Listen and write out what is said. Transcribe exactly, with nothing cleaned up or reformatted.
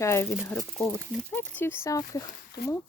Від грибкових інфекцій всяких, тому.